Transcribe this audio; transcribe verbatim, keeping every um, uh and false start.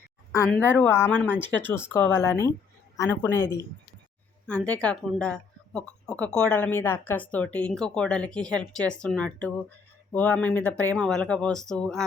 అందరూ ఆమెను మంచిగా చూసుకోవాలని అనుకునేది. అంతేకాకుండా ఒక ఒక కోడల మీద అక్కసుతోటి ఇంకో కోడలికి హెల్ప్ చేస్తున్నట్టు, ఓ ఆమె మీద ప్రేమ ఒలకబోస్తూ.